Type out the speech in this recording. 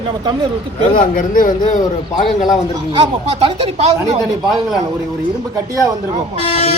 நம்ம தமிழர்களுக்கு அதாவது அங்கிருந்து வந்து ஒரு பாகங்களா வந்திருக்குங்க. ஆமா, தனித்தனி பாகங்கள், தனித்தனி பாகங்களா ஒரு இரும்பு கட்டியா வந்திருக்கும்.